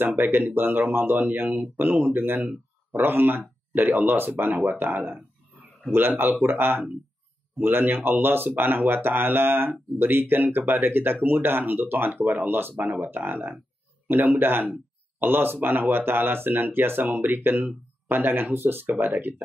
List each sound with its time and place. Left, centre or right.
0.2 s speech: right
12.7 s speech: right